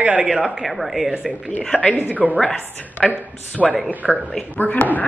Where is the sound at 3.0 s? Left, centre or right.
Left.